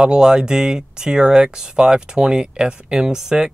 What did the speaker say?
Model ID TRX520 FM6.